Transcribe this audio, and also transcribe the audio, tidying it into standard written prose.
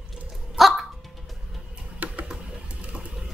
아!